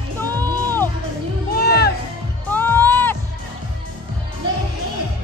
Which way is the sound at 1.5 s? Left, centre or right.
Left.